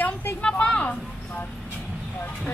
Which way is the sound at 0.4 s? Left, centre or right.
Left.